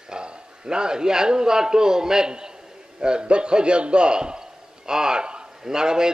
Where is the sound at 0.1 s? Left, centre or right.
Right.